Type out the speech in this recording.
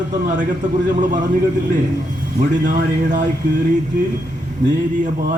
നരകത്തെക്കുറിച്ച് നമ്മൾ പറഞ്ഞു കേട്ടില്ലേ? മുടിനാരേഴായി കീറിയിട്ട് നേരിയ.